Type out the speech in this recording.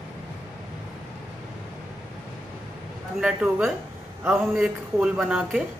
Minute हो गए। अब हम एक होल बना के।